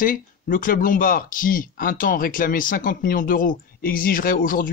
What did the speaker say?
Le club lombard, qui un temps réclamait 50 millions d'euros, exigerait aujourd'hui